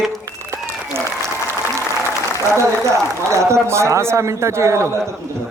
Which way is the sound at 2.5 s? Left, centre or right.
Right.